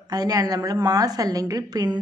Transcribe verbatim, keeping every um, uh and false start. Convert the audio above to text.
അതിനെയാണ് നമ്മൾ മാസ് അല്ലെങ്കിൽ പിണ്ഡം.